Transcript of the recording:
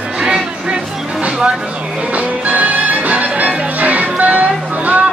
She treats you like a king. She makes my